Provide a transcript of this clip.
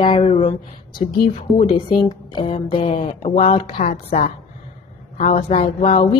Diary room to give who they think the wild cards are. I was like, wow, we.